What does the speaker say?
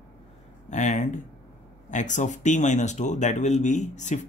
And x of t minus 2, that will be shift.